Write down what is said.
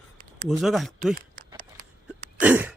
ओझं घालतोय.